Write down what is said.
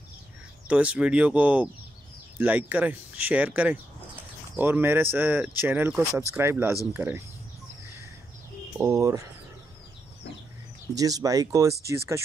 तो इस वीडियो को लाइक करें, शेयर करें और मेरे चैनल को सब्सक्राइब लाज़िम करें। और जिस भाई को इस चीज़ का।